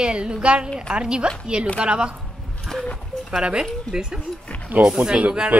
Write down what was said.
El lugar arriba y el lugar abajo. ¿Para ver? ¿Dices? Como puntos de lugar.